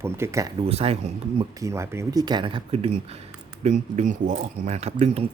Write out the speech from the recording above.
ผมจะแกะดูไส้ของหมึกทีนวายเป็นวิธีแกะนะครับ คือดึงหัวออกมาครับ ดึงตรง